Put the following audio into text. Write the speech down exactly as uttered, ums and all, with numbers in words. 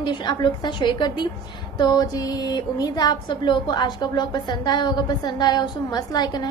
आप लोगों के साथ शेयर कर दी। तो जी उम्मीद है आप सब लोगों को आज का ब्लॉग पसंद आया होगा। पसंद आया हो तो मस्त लाइक करना।